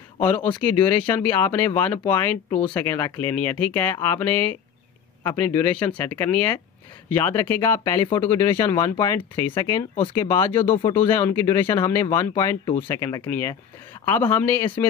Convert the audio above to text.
और उसकी ड्यूरेशन भी आपने 1.2 सेकेंड रख लेनी है, ठीक है। आपने अपनी ड्यूरेशन सेट करनी है। याद रखिएगा पहली फ़ोटो की ड्यूरेशन 1.3 सेकेंड, उसके बाद जो दो फोटोज़ हैं उनकी ड्यूरेशन हमने 1.2 सेकेंड रखनी है। अब हमने इसमें